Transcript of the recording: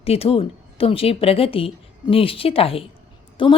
तिथून तुमची प्रगती निश्चित आहे. तुम्हाला.